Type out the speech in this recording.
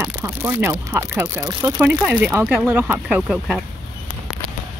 Popcorn? No, hot cocoa. So 25. They all got a little hot cocoa cup.